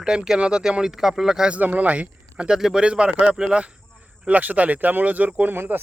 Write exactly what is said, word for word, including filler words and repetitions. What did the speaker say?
Time केला नव्हता, त्यामुळे इतकं आपल्याला काय जमलं नाही आणि त्यातले बरेच बारकावे आपल्याला लक्षात आले. त्यामुळं जर कोण म्हणत असेल.